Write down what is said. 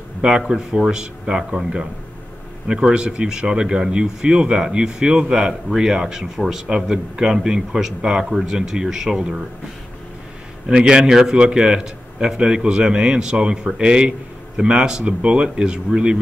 Backward force back on gun. And of course, if you've shot a gun, you feel that. You feel that reaction force of the gun being pushed backwards into your shoulder. And again here, if you look at F net equals ma and solving for A, the mass of the bullet is really,